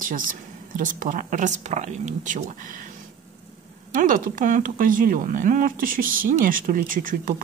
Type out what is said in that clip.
Сейчас расправим, ничего. Ну да, тут, по-моему, только зеленая. Ну, может, еще синяя, что ли, чуть-чуть.